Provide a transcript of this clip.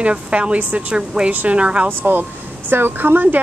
Of family situation or household. So come on down.